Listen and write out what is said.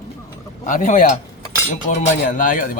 Ate mo ya, yung forma niya, layo, di ba?